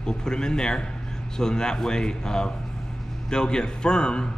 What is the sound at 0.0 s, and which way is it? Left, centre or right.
A man's voice, centre.